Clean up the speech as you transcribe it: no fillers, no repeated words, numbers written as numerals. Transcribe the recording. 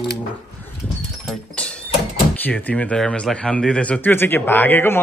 के हो, तिमी त एर्मेसलाई खान दिँदैछौ, त्यो चाहिँ के भागेको?